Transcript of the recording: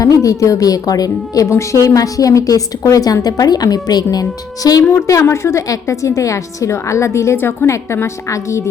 স্বামী দ্বিতীয় বিয়ে করেন এবং সেই মাসেই আমি টেস্ট করে জানতে পারি আমি প্রেগনেন্ট। সেই মুহূর্তে আমার শুধু একটা চিন্তাই আসছিল, আল্লাহ দিলে যখন একটা মাস আগিয়ে।